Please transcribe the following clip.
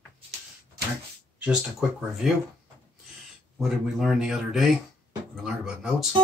All right, just a quick review. What did we learn the other day? We learned about notes.